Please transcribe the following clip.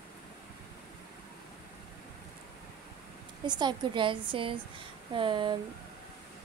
इस टाइप के ड्रेसेस।